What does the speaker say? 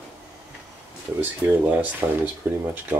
That was here last time is pretty much gone.